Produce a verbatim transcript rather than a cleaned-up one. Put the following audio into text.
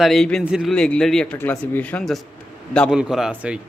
আর এই পেন্সিলগুলো এগুলোরই একটা classification, just double করা আছে ওই।